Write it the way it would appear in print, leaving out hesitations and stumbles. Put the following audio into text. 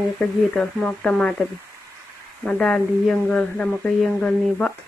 Njëkk a jiital mook tamaate bi, ma daal di yëngal, dama koy yëngal nii ba.